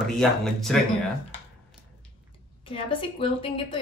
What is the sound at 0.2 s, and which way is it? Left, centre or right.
Speech, centre.